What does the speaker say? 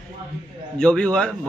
जो भी हुआ।